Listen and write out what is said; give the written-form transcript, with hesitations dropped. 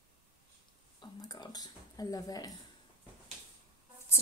Oh my god, I love it. To